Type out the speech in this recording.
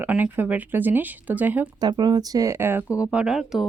অনেক ফেভারিট একটা জিনিস। তো যাই হোক, তারপর হচ্ছে কোকো পাউডার। তো।